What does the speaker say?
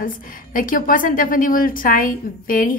Like your person definitely will try very